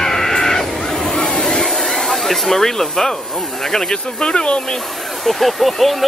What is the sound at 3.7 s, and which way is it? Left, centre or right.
Speech, left.